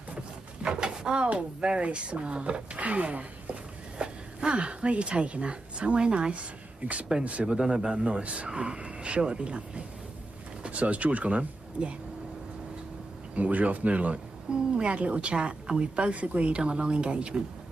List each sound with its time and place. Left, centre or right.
0.6 s pigeon: right
1.6 s speech: right
6.8 s speech: right
7.2 s speech: right
7.6 s speech: centre
7.9 s speech: right
13.3 s speech: right
14.5 s speech: right
16.0 s speech: right